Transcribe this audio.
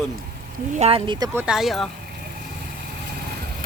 Yan, dito po tayo oh.